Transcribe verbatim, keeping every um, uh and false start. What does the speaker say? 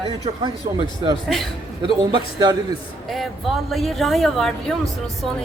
En çok hangisi olmak istersiniz? Ya da olmak isterdiniz? E, vallahi Raya var, biliyor musunuz? Son.